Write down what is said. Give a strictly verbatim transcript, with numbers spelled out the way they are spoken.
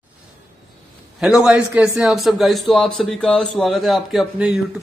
Hello guys, कैसे हैं आप सब गाइस? तो आप सभी का स्वागत है आपके अपने यूट्यूब।